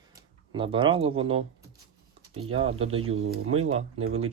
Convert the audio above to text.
Набирало воно. Я додаю мила невеличке.